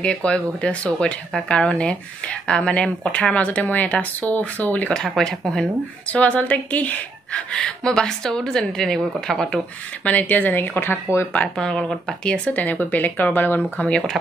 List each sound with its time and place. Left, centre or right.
0.0 s speech: centre
4.9 s speech: centre
6.1 s speech: centre
7.5 s speech: centre
10.0 s speech: left
11.4 s speech: centre; by 13.7 s left
13.7 s speech: centre